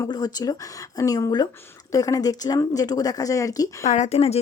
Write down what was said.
হচ্ছিলো নিয়মগুলো। তো এখানে দেখছিলাম যেটুকু দেখা যায় আর কি। পাড়াতে না যে।